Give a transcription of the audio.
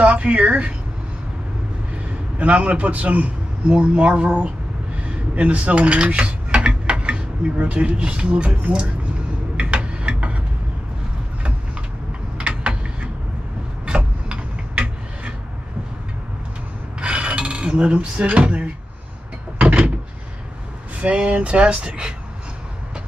Stop here, and I'm going to put some more Marvel in the cylinders. Let me rotate it just a little bit more. And let them sit in there. Fantastic.